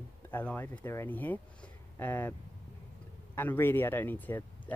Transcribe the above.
alive if there are any here. And really I don't need to